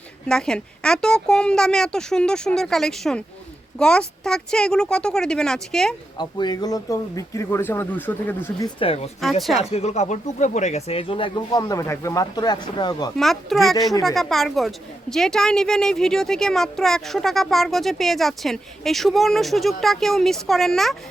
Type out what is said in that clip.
দেখেন, এত কম দামে এত সুন্দর সুন্দর কালেকশন গজ থাকছে। এগুলো কত করে দিবেন আজকে? আপু, এগুলো তো বিক্রি করেছি আমরা 200 থেকে 220 টাকা গজ, ঠিক আছে? আজকে এগুলো কাপড় টুকরো পড়ে গেছে, এই জন্য একদম কম দামে থাকবে, মাত্র 100 টাকা গজ। যেটাই মাত্র 100 নিবে। টাকা পার গজ। যেটাই নেবেন এই ভিডিও থেকে মাত্র 100 টাকা পার গজে পেয়ে যাচ্ছেন। এই সুবর্ণ সুযোগটা কেউ মিস করেন না।